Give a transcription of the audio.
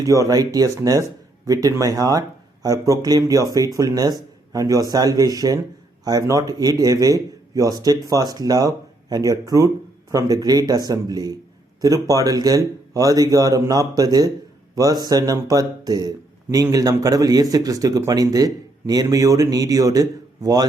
Your righteousness within my heart. I have proclaimed your faithfulness and your salvation. I have not hid away your steadfast love and your truth from the great assembly. திருப்பாடல்கள் அதிகாரம் 40 வசனம் 10. நீங்கள் நம் கடவுள் இயேசு கிறிஸ்துவுக்கு பணிந்து நேர்மையோடு நீதியோடு வாழ்.